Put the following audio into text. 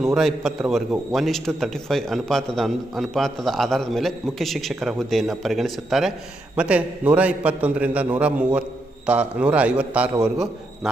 120ರವರೆಗೂ 1:35 ಅನುಪಾತದ ಆಧಾರದ ಮೇಲೆ ಮುಖ್ಯ ಶಿಕ್ಷಕರ ಹುದ್ದೆಯನ್ನು ಪರಿಗಣಿಸುತ್ತಾರೆ. ಮತ್ತು 121ರಿಂದ 156ರವರೆಗೂ.